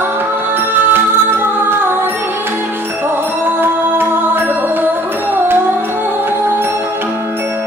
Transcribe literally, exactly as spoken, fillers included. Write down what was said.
আমারে করো।